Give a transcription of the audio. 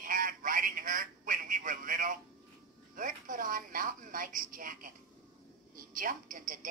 Had riding her when we were little. Bert put on Mountain Mike's jacket. He jumped into